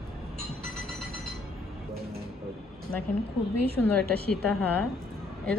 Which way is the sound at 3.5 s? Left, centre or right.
Left.